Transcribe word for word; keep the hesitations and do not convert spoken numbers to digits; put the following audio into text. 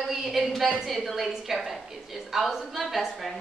We invented the ladies' care packages. I was with my best friend.